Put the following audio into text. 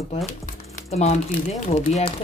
ऊपर तमाम चीज़ें वो भी ऐड।